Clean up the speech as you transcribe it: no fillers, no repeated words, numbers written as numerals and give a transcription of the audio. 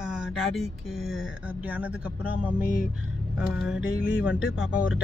டேடிக்கு அப்படி ஆனதுக்கப்புறம் mummy daily வந்துட்டு பாப்பா ஒரு.